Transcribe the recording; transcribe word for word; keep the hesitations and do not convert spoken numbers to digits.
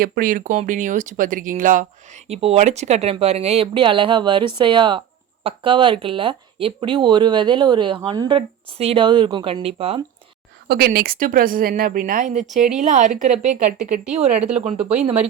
எப்படி இருக்கும் அப்படின்னு யோசிச்சு பார்த்துருக்கீங்களா? இப்போ உடச்சி காட்டுறேன் பாருங்கள், எப்படி அழகாக வரிசையாக பக்காவாக இருக்குல்ல. எப்படியும் ஒரு விதையில ஒரு ஹண்ட்ரட் சீடாவது இருக்கும் கண்டிப்பாக. Okay, next process என்ன அப்படின்னா, இந்த செடியெலாம் அறுக்கிறப்பே கட்டு கட்டி ஒரு இடத்துல கொண்டு போய் இந்த மாதிரி.